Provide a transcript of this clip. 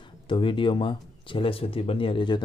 તો વિડીયોમાં છેલ્લે સુધી બન્યા રહેજો.